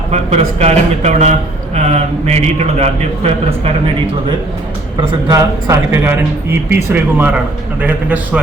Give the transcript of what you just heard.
പുരസ്കാരം ഇത്തവണ നേടിയിട്ടുള്ളത്, ആദ്യത്തെ പുരസ്കാരം നേടിയിട്ടുള്ളത് പ്രസിദ്ധ സാഹിത്യകാരൻ EP ശ്രീകുമാറാണ്. അദ്ദേഹത്തിന്റെ.